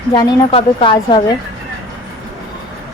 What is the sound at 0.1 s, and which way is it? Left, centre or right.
Speech, centre.